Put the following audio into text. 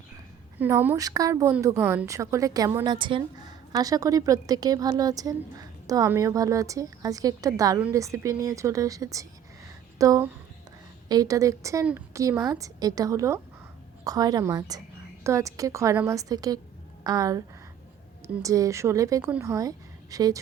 নমস্কার বন্ধুগণ, সকলে কেমন আছেন? আশা করি প্রত্যেকেই ভালো আছেন। তো আমিও ভালো আছি। আজকে একটা দারুণ রেসিপি নিয়ে চলে এসেছি। তো এইটা দেখছেন কি মাছ? এটা হলো খয়রা মাছ। তো আজকে খয়রা মাছ থেকে আর যে শোলে বেগুন হয় সেই।